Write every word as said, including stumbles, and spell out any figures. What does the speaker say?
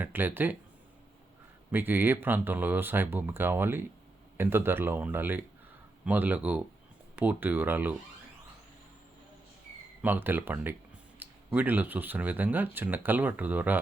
అట్లయితే మీకు ఏ ప్రాంతంలో వ్యవసాయ భూమి కావాలి, ఎంత ధరలో ఉండాలి మొదలగు పూర్తి వివరాలు మాకు తెలపండి. వీడియోలో చూస్తున్న విధంగా చిన్న కల్వర్టు ద్వారా.